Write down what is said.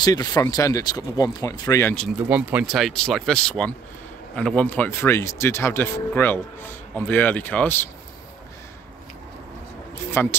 See the front end, it's got the 1.3 engine. The 1.8s like this one and the 1.3s did have different grille on the early cars. Fantastic.